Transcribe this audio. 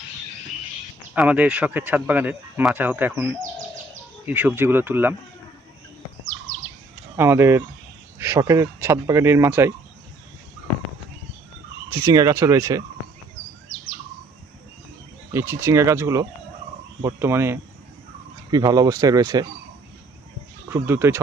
আমাদের শখের ছাদ বাগানের মাচা হতে এখন এই সবজিগুলো তুললাম। আমাদের শখের ছাদ বাগানের মাচায় চিচিঙ্গা গাছও রয়েছে। এই চিচিঙ্গা গাছগুলো বর্তমানে খুবই ভালো অবস্থায় রয়েছে, খুব দ্রুতই।